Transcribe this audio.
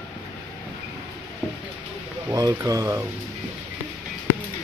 Welcome.